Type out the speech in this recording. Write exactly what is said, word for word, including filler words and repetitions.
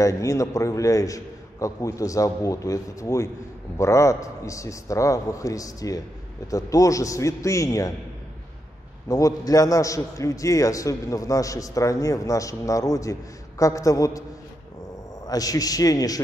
Христианина проявляешь какую-то заботу. Это твой брат и сестра во Христе. Это тоже святыня. Но вот для наших людей, особенно в нашей стране, в нашем народе, как-то вот ощущение, что